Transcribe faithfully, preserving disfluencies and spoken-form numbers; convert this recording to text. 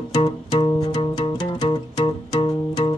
(no speech)